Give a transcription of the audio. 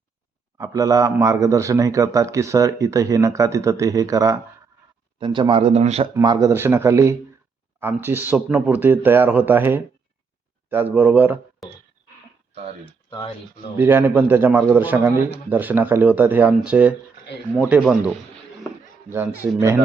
आपल्याला मार्गदर्शनही करतात की सर, इथं हे नका, तिथं ते हे करा. त्यांच्या मार्गदर्शनाखाली आमची स्वप्नपूर्ती तयार होत आहे. त्याचबरोबर बिर्याणी पण त्याच्या मार्गदर्शनाखाली होतात. हे आमचे मोठे बंधू, ज्यांची मेहनत.